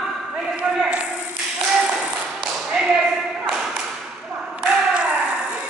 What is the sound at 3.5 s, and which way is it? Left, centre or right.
Tap, centre.